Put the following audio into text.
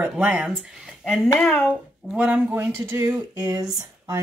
It lands. And now what I'm going to do is